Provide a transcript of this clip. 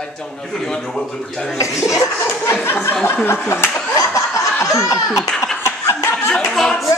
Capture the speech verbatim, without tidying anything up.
I don't know. You don't even know what libertarian means.